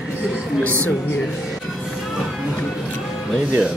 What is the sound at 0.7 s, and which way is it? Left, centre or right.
Speech, left.